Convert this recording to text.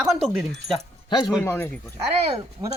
এখন তোকে দিয়ে দিম, যা। হ্যাঁ, মুই মাউনে কি করছি? আরে।